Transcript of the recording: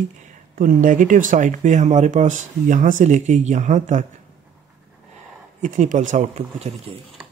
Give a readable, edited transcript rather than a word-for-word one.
तो negative side पे हमारे पास यहाँ से लेके यहाँ तक इतनी पल्स आउटपुट पे चली जाएगी।